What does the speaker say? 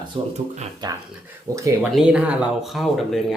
ส้วมทุกอาการนะโอเค วันนี้นะฮะเราเข้าดำเนินงาน